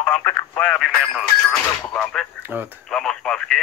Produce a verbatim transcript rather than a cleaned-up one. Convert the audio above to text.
Kullandık. Bayağı bir memnunuz. Kızım da kullandı. Evet. Lamos maskeyi.